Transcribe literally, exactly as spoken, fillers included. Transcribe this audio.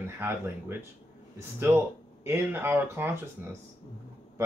Had language is still in our consciousness, Mm-hmm.